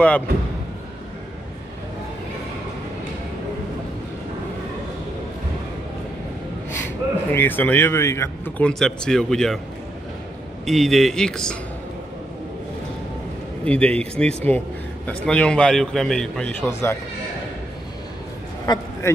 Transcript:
Tovább. Egészen a jövőig, hát a koncepciók ugye IDX, IDX Nismo, ezt nagyon várjuk, reméljük, meg is hozzák. Hát.